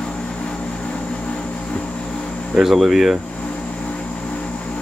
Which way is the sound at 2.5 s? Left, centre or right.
Centre.